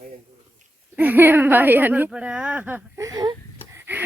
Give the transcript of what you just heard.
ભાઈઓની. પડે.